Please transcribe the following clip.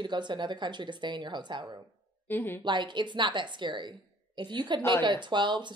To go to another country to stay in your hotel room. Mm-hmm. Like, it's not that scary. If you could make a 12 to